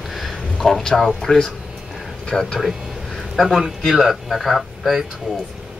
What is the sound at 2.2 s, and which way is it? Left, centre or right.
Speech, centre.